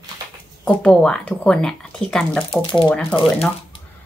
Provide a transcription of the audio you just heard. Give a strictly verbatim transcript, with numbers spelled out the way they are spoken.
GoPro อะทุกคนเนี่ยที่กันแบบ GoPro นะเขาเอิญเนาะ